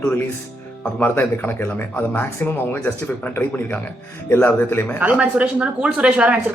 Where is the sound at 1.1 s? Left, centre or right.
Left.